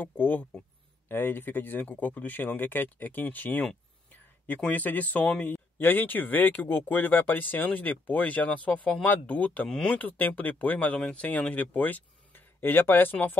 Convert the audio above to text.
Corpo. Ele fica dizendo que o corpo do Shenlong é quentinho. E com isso ele some. E a gente vê que o Goku ele vai aparecer anos depois, já na sua forma adulta, muito tempo depois, mais ou menos 100 anos depois, ele aparece numa forma